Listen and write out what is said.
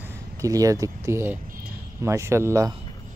Clear दिखती है माशाल्लाह।